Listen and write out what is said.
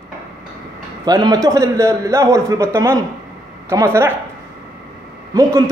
فلما تاخذ القهوة في البرطمان كما شرحت ممكن.